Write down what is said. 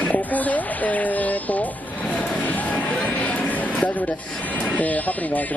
ここで、大丈夫です。ハプニングが起き